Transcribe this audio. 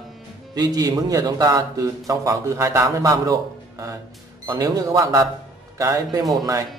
Duy trì mức nhiệt chúng ta từ trong khoảng từ 28 đến 30 độ. Còn nếu như các bạn đặt cái P1 này.